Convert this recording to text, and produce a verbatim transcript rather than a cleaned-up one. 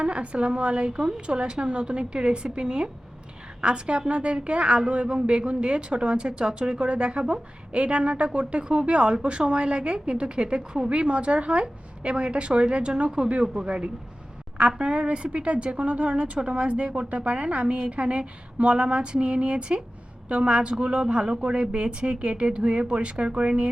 আসসালামু আলাইকুম, চলে আসলাম নতুন একটি রেসিপি নিয়ে। আজকে আপনাদেরকে আলু এবং বেগুন দিয়ে ছোটো মাছের চচ্চড়ি করে দেখাবো। এই রান্নাটা করতে খুবই অল্প সময় লাগে, কিন্তু খেতে খুবই মজার হয় এবং এটা শরীরের জন্য খুবই উপকারী। আপনারা রেসিপিটা যে কোনো ধরনের ছোটো মাছ দিয়ে করতে পারেন। আমি এখানে মলা মাছ নিয়ে নিয়েছি। তো মাছগুলো ভালো করে বেছে কেটে ধুয়ে পরিষ্কার করে নিয়ে।